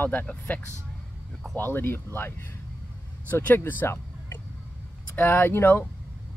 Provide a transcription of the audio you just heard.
That affects your quality of life. So check this out. You know,